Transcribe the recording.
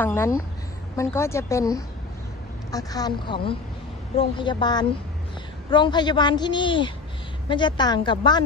ฝั่งนั้น มันก็จะเป็น อาคารของ โรงพยาบาล โรงพยาบาลที่นี่ มันจะต่างกับบ้าน